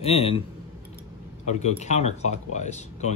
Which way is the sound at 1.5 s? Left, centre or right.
Centre.